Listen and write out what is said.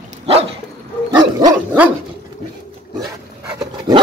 (no speech)